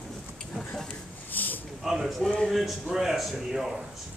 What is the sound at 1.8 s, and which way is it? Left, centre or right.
Speech, centre.